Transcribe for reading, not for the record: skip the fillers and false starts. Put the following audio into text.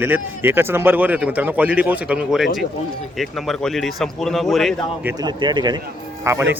आहेत. एकच नंबर गोरे होते मित्रांनो. क्वालिटी पाहू शकता तुम्ही गोऱ्यांची, एक नंबर क्वालिटी. संपूर्ण गोरे घेतलेले त्या ठिकाणी. आपण एक.